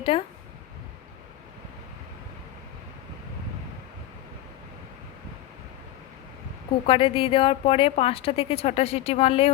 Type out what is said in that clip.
এটা কুকারে দিয়ে দেওয়ার পরে 5টা থেকে 6টা সিটি মারলেই।